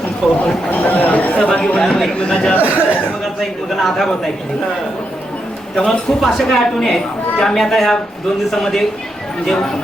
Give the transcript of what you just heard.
सहभागी होणं, एकमेकांचा एकमेकांना आधार होता ॲक्च्युली. त्यामुळे खूप अशा काही आठवणी आहेत त्या आम्ही आता ह्या 2 दिवसामध्ये म्हणजे.